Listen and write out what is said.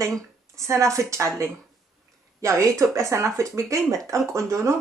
ሰናፍጭ አለኝ። ያው የኢትዮጵያ ሰናፍጭ ቢገኝ በጣም ቆንጆ ነው።